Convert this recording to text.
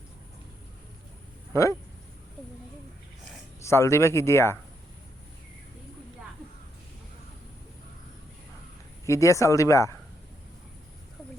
হ্যাঁ, চাল দিবা কি দিয়া? কি দিয়া চাল দিবা?